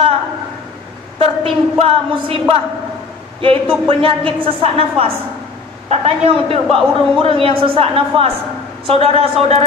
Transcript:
Tertimpa musibah, yaitu penyakit sesak nafas. Tatanyong teuk bak ureuëng-ureuëng nyang sesak nafas, saudara-saudara.